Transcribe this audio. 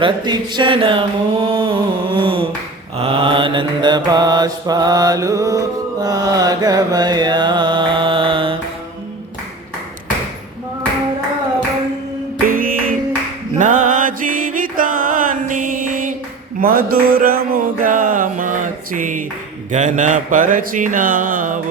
ప్రతిక్షణము ఆనంద బాష్పాలు ఆగవయా. మారావంటి నా జీవితాన్ని మధురముగా మార్చి ఘనపరచినావు.